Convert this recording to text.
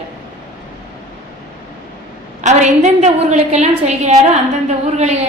அவர் எந்தெந்த ஊர்களுக்கெல்லாம் செல்கிறாரோ அந்தந்த ஊர்களில்.